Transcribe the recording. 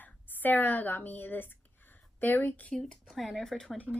Sarah got me this very cute planner for 2019.